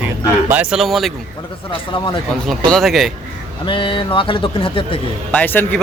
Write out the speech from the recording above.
ভাই আসসালামু আলাইকুম। ওয়ালাইকুম আসসালাম, আসসালামু আলাইকুম। কোথা থেকে? আমি নোয়াখালী দক্ষিণ হাতিয়ার থেকে। পাইছেন কি?